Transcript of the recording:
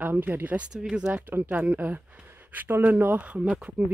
Abend ja die Reste, wie gesagt, und dann Stolle noch und mal gucken, wie